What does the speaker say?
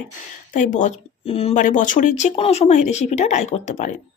তাই বছরের যে কোনো সময় রেসিপিটা ট্রাই করতে পারেন।